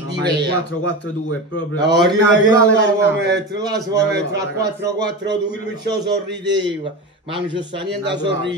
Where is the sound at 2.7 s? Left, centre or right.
Right.